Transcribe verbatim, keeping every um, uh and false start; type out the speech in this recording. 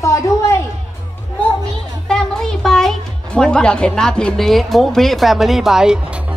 ต่อด้วย มุมิ Family Bike มุอยากเห็นหน้าทีมนี้มูมิแฟมิลี่ไบค์